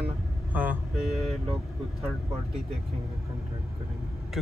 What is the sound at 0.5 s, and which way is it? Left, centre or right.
Vehicle, centre.